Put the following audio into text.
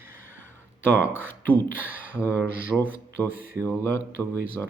Так, тут жовто-фіолетовий. Зараз.